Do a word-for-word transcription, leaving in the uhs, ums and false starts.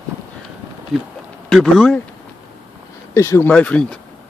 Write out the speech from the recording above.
Die, de broer is ook mijn vriend.